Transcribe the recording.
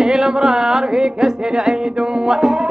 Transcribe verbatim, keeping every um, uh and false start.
المرار في كاس العيد.